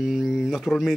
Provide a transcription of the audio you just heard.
Naturalmente.